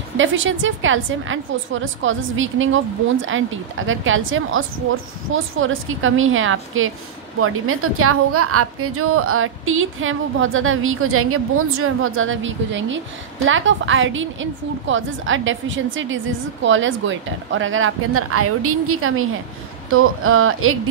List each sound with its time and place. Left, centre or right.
0.2 s a woman's voice: right